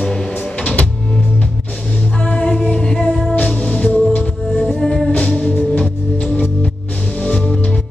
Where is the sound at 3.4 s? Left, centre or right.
Left.